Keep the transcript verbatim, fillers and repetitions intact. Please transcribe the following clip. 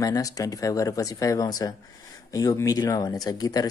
Minus twenty five गरेपछि five आउँछ। यो मिडिलमा भनेको छ गीता।